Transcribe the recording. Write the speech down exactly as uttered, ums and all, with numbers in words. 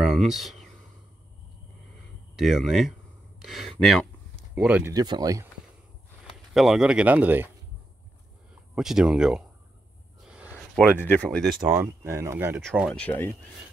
Runs down there. Now, what I did differently, Bella, I've got to get under there. What you doing, girl? What I did differently this time, and I'm going to try and show you.